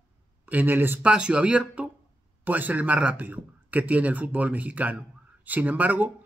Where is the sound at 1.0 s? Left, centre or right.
Right.